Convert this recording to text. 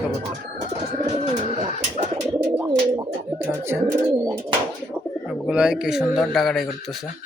কবুতর। দেখতে পাচ্ছেন সবগুলাই কি সুন্দর ডাকাডাকি করতেছে।